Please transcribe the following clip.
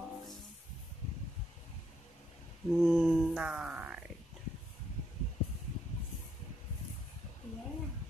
Nard. Yeah.